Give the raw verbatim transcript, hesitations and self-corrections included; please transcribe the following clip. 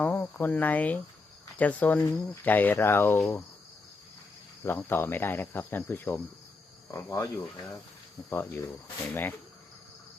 คนไหน จะสนใจเรา ลองต่อไม่ได้นะครับท่านผู้ชม ของเพราะอยู่ครับ เพราะอยู่เห็นไหม